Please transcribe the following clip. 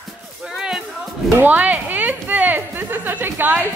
We're in. What is this? This is such a guy's